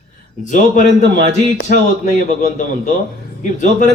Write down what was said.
जोपर्यंत माझी इच्छा होत नाहीये, भगवंत म्हणतो की जोपर्यंत.